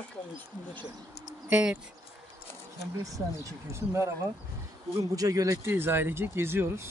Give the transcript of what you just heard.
Dakikanın üstünde çek. Evet. Sen 5 saniye çekiyorsun. Merhaba. Bugün Buca Gölet'teyiz, ailecek geziyoruz.